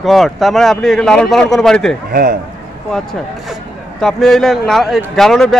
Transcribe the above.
God, তার মানে আপনি এগুলো লালন পালন কোন বাড়িতে? হ্যাঁ। ও আচ্ছা, তো আপনি এই গারলের।